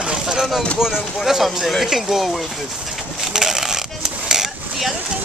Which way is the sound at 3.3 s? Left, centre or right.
Centre.